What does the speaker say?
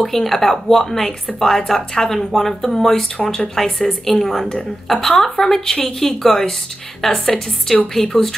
Talking about what makes the Viaduct Tavern one of the most haunted places in London. Apart from a cheeky ghost that's said to steal people's